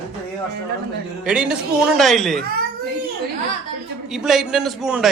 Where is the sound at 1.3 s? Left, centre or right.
Centre.